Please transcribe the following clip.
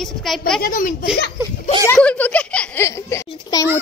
Subscribe कर। 2 minute. Time.